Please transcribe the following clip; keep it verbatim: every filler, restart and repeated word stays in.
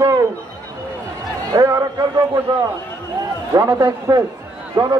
এই আরেকটার কোথা জনতা এক্সপ্রেস। জন।